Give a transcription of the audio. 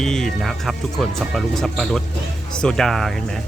นะครับทุกคนสับปะรดโซดาเห็นไหม